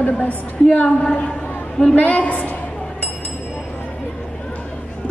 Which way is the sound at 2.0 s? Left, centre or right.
Left.